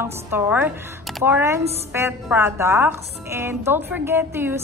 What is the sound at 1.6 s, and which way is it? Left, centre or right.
Speech, centre.